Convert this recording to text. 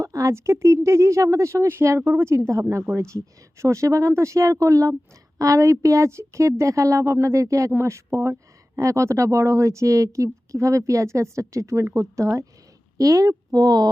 আজকে তিনটে জিনিস আপনাদের সঙ্গে শেয়ার করব চিন্তা ভাবনা করেছি। সর্ষে বাগান তো শেয়ার করলাম, আর ওই পেঁয়াজ ক্ষেত দেখালাম আপনাদেরকে এক মাস পর কতটা বড় হয়েছে, কীভাবে পেঁয়াজ গাছটা ট্রিটমেন্ট করতে হয়। এরপর।